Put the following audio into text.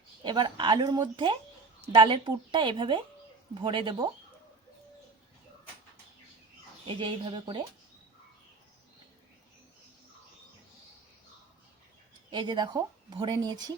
এবার আলুর মধ্যে ডালের পুরটা এভাবে ভরে দেব, এই যে এইভাবে করে। এই যে দেখো ভরে নিয়েছি।